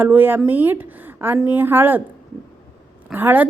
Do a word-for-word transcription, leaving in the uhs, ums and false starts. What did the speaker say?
घालूया मीठ आणि हळद. हळद.